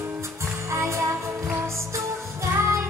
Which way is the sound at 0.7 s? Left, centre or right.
Right.